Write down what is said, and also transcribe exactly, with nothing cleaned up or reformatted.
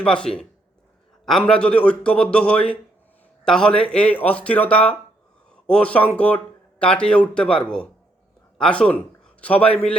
বাসী, আমরা যদি ঐক্যবদ্ধ হই, তাহলে এই অস্থিরতা ও সংকট কাটিয়ে উঠতে পারব। আসুন সবাই মিলে।